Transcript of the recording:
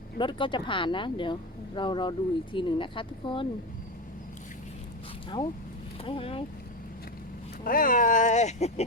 รถก็จะผ่านนะ เดี๋ยวเรารอดูอีกทีหนึ่งนะคะทุกคน เอา Hej hej. Hej hej.